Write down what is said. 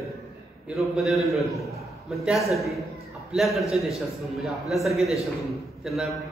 युरोपमध्ये वगैरे मिळत नाही. मग त्यासाठी आपल्याकडच्या देशातून, म्हणजे आपल्यासारख्या देशातून त्यांना.